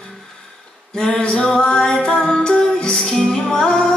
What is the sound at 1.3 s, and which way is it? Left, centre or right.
Music, centre.